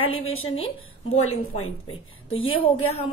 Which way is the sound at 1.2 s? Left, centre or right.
Left.